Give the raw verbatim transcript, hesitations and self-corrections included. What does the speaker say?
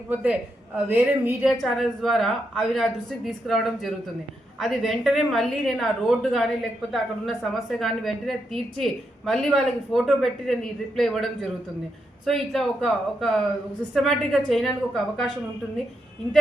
లేకపోతే ఆ, వేరే మీడియా ఛానల్స్ ద్వారా అవి నా దృష్టికి తీసుకురావడం జరుగుతుంది. అది వెంటనే మళ్ళీ నేను ఆ రోడ్డు కానీ లేకపోతే అక్కడ ఉన్న సమస్య కానీ వెంటనే తీర్చి మళ్ళీ వాళ్ళకి ఫోటో పెట్టి నేను రిప్లై ఇవ్వడం జరుగుతుంది. సో ఇట్లా ఒక ఒక సిస్టమేటిక్గా చేయడానికి ఒక అవకాశం ఉంటుంది. ఇంతే.